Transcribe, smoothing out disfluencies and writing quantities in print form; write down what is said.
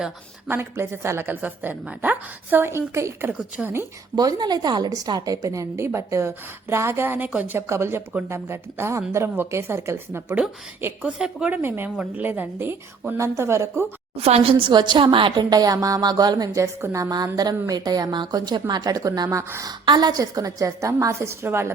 మనకి ప్లేసెస్ అలా కలిసి వస్తాయి అనమాట. సో ఇంకా ఇక్కడ కూర్చొని భోజనాలు అయితే ఆల్రెడీ స్టార్ట్ అయిపోయినాయండి. బట్ రాగానే కొంచెం కబుర్లు చెప్పుకుంటాం కదా అందరం ఒకేసారి కలిసినప్పుడు. ఎక్కువసేపు కూడా మేమేం ఉండలేదండి. ఉన్నంత వరకు ఫంక్షన్స్కి వచ్చామా, అటెండ్ అయ్యామా, మా గోల మేము చేసుకున్నామా, అందరం మీట్ అయ్యామా, కొంచెం మాట్లాడుకున్నామా, అలా చేసుకుని వచ్చేస్తాం. మా సిస్టర్ వాళ్ళ.